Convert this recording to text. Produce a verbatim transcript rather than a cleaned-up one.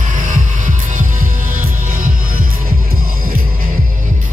(no speech)